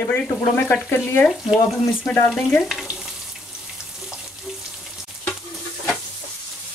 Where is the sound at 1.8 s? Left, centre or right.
Left.